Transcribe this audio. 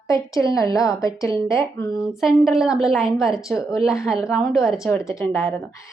പെറ്റലിന്റെ സെൻറ്ററിൽ നമ്മൾ ലൈൻ വരച്ചു, റൗണ്ട് വരച്ചു കൊടുത്തിട്ടുണ്ടായിരുന്നു.